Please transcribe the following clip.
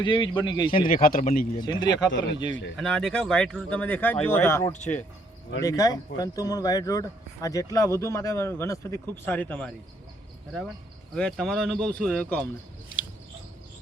જેવી જ બની ગઈ છે. સેન્દ્રિય ખાતર બની ગયું એકદમ. સેન્દ્રિય ખાતરની જેવી. અને આ દેખાય વ્હાઇટ રોડ, તમે દેખાય? જુઓ આ વ્હાઇટ રોડ છે. દેખાય તંતુમૂળ વ્હાઇટ રોડ. આ જેટલા વધુ માત્રા વનસ્પતિ ખૂબ સારી તમારી, બરાબર. હવે તમારો અનુભવ શું રહ્યો કહો અમને.